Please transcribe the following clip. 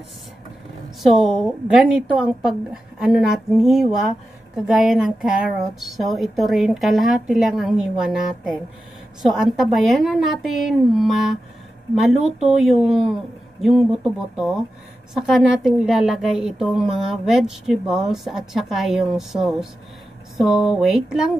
So, ganito ang pag ano natin hiwa, kagaya ng carrots. So, ito rin, kalahati lang ang hiwa natin. So, antabayan na natin maluto yung buto-buto. Saka natin ilalagay itong mga vegetables at saka yung sauce. So, wait lang.